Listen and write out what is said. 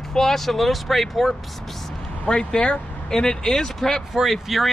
Flush, a little spray pour, pss, pss, right there. And it is prepped for a Furrion.